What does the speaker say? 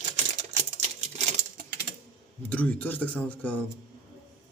Другий теж так само сказав.